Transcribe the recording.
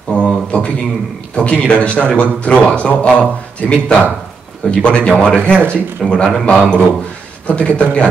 더킹이라는 시나리오가 들어와서 아, 재밌다, 이번엔 영화를 해야지 이런 걸 라는 마음으로 선택했던 게.